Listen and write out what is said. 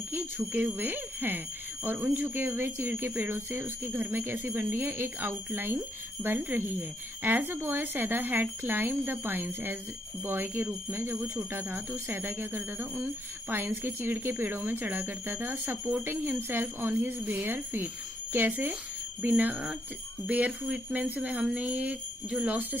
कि झुके हुए हैं और उन झुके हुए चीड़ के पेड़ों से उसके घर में कैसी बन रही है, एक आउटलाइन बन रही है। As a boy Saida had climbed the pines. As boy के रूप में जब वो छोटा था तो सैदा क्या करता था, उन पाइंस के चीड़ के पेड़ों में चढ़ा करता था। Supporting himself on his bare feet. कैसे, बिना बेयर फीट में हमने ये जो लॉस्ट।